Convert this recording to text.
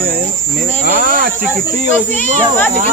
Ah, chiquitillo, sí, no.